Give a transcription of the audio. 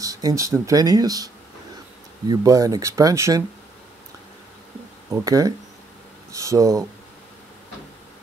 Instantaneous. You buy an expansion. Okay, so.